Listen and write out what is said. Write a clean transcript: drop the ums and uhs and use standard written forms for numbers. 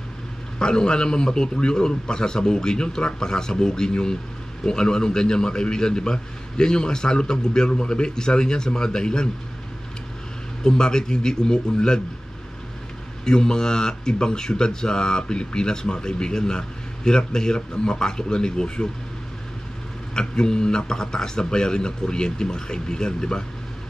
Paano nga naman matutuloy yung ano, pasasabugin yung truck, pasasabugin yung kung ano-anong ganyan, mga kaibigan, di ba? Yan yung mga salot ng gobyerno, mga kaibigan. Isa rin yan sa mga dahilan kung bakit hindi umuunlad yung mga ibang syudad sa Pilipinas, mga kaibigan, na hirap na hirap na mapasok na negosyo at yung napakataas na bayarin ng kuryente, mga kaibigan, di ba?